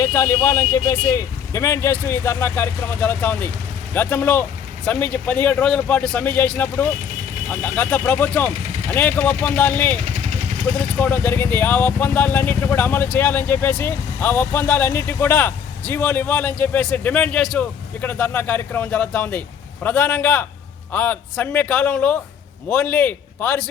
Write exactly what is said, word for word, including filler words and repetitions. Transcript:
జీతాలు ఇవ్వాలని చెప్పేసి డిమాండ్ చేస్తూ ఈ ధర్నా కార్యక్రమం జరుగుతూ ఉంది. గతంలో సమ్మె పదిహేడు రోజుల పాటు సమ్మె చేసినప్పుడు గత ప్రభుత్వం అనేక ఒప్పందాలని కుదుర్చుకోవడం జరిగింది. ఆ ఒప్పందాలన్నింటినీ కూడా అమలు చేయాలని చెప్పేసి, ఆ ఒప్పందాలన్నింటినీ కూడా జీవోలు ఇవ్వాలని చెప్పేసి డిమాండ్ చేస్తూ ఇక్కడ ధర్నా కార్యక్రమం జరుగుతూ ఉంది. ప్రధానంగా ఆ సమ్మె కాలంలో ఓన్లీ పారిశుద్ధ్య.